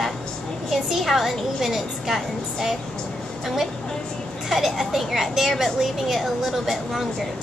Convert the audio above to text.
You can see how uneven it's gotten, so I'm going to cut it, I think, right there, but leaving it a little bit longer.